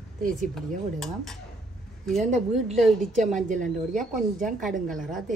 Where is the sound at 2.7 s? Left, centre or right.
Centre.